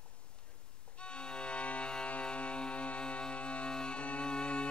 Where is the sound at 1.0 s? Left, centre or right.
Left.